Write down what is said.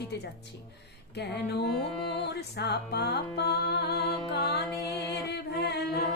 দিতে যাচ্ছি। কেন মোর সাপা পা গানের ভেলা।